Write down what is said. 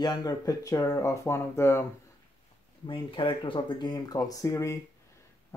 Younger picture of one of the main characters of the game called Ciri.